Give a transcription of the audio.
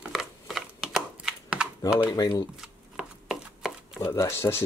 Now I like mine like this. This